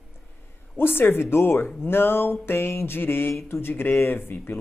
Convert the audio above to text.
O servidor não tem direito de greve pelo